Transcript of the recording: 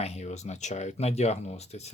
Магію означають на діагностиці.